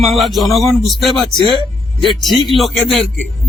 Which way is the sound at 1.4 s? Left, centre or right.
Centre.